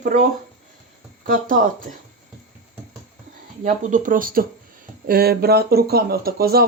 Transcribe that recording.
Прокатати. Я буду просто брати руками отако.